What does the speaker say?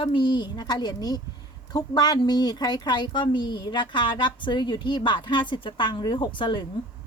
ก็มีนะคะเหรียญนี้ ทุกบ้านมีใครๆก็มีราคารับซื้ออยู่ที่บาท50สตางค์หรือ6สลึง